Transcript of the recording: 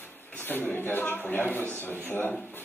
Искам да ви кажа, че понякога света